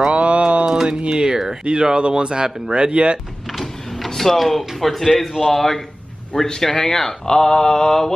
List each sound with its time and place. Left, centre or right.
0.1 s a sound: right
0.8 s speech: right
1.6 s speech: right
3.5 s printer: centre
4.1 s speech: centre